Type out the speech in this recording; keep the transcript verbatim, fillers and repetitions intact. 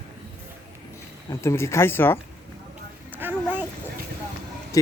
তুমি কি খাইছ? কি?